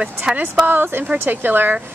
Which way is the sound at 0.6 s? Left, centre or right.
Right.